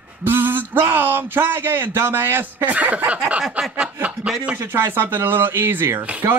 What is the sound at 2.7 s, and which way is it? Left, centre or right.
Speech, right.